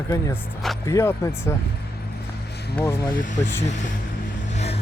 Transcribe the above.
Наконец-то п'ятниця, можна відпочити.